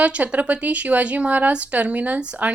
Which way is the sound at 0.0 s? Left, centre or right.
Right.